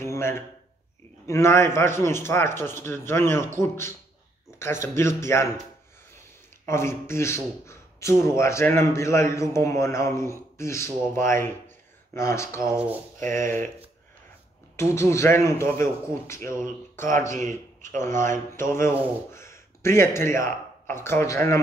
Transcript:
Primjer, najvažniju stvar što ste donijeli kuću kad ste bili pijani. Ovi pišu curu, a žena bila ljubomorna, ovi pišu ovaj, znaš, kao, tuđu ženu doveo kući, ili kaže, onaj, doveo prijatelja, a kao žena.